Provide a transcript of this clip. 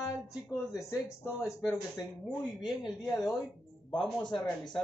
Chicos de sexto? Espero que estén muy bien el día de hoy. Vamos a realizar